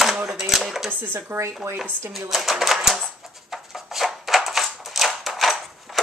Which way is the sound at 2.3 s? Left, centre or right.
Centre.